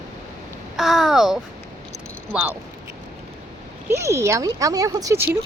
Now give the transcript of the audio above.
আও ওয়াও, এই আমি হচ্ছে ঝিনুক।